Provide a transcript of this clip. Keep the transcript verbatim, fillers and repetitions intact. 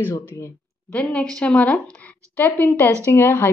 होती हैं। Then next है हमारा step in testing है।